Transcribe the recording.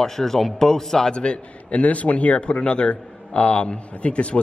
Washers on both sides of it. And this one here, I put another, I think this was